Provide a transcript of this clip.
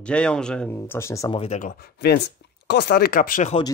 Dzieją, że coś niesamowitego. Więc Kostaryka przechodzi.